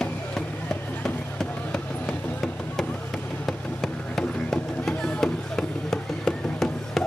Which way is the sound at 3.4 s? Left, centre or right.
Centre.